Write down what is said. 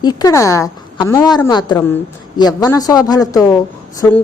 ఇక్కడ అమ్మవారు మాత్రం యవ్వన శోభలతో.